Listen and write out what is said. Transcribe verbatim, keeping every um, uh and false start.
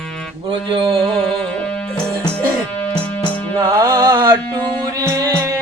Braj নাটুরি।